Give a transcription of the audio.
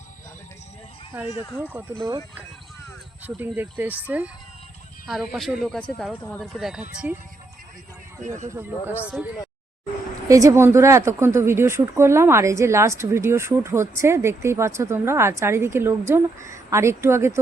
আর এই দেখো কত লোক শুটিং দেখতে এসছে, আর ওপাশেও লোক আছে, তারাও তোমাদেরকে দেখাচ্ছি। এই দেখো সব লোক আসছে। এই যে বন্ধুরা, এতক্ষণ তো ভিডিও শ্যুট করলাম, আর এই যে last video shoot হচ্ছে, দেখতেই পাচ্ছ তোমরা। আর চারিদিকে লোকজন, আর একটু আগে তো।